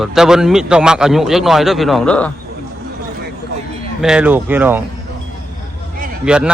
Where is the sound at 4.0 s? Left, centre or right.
Centre.